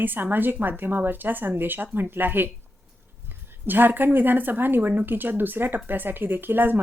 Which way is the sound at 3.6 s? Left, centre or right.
Right.